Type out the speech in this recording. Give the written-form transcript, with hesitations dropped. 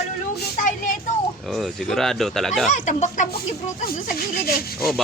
Malulugi tayo nito. Oh, sigurado talaga. Ay, tambak-tambak yung prutas doon sa gilid eh. Oh,